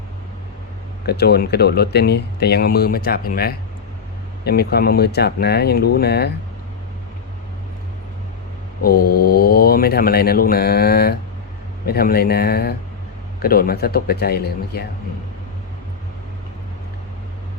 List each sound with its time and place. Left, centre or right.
1.0 s speech: left
8.8 s a man's voice: left